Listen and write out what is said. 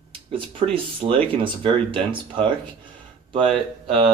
It's pretty slick and it's a very dense puck, but